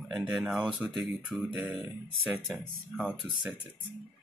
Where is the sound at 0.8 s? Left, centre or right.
Right.